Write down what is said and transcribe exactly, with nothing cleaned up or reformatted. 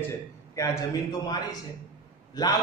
છે કે આ જમીન તો મારી છે. લાલ.